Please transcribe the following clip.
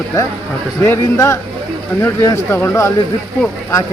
ಬೇರಿಂದ ನ್ಯೂಟ್ರಿಯೆಂಟ್ಸ್ ತಗೊಂಡು ಅಲ್ಲಿ ಡ್ರಿಪ್ಪು ಹಾಕಿ.